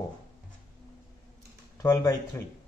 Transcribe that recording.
12 by 3.